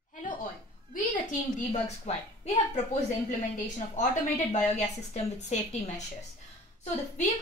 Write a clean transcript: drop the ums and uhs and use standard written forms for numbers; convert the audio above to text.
Hello all, we the team Debug Squad, we have proposed the implementation of automated biogas system with safety measures. So the